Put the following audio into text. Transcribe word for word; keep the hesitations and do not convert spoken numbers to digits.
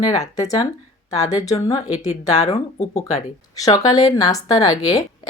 রাখতে চান, তাদের জন্য এটি দারুণ উপকারী। সকালের নাস্তার আগে।